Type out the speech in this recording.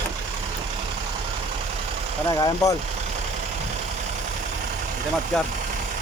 Kana, kayang ball. Hindi matgar.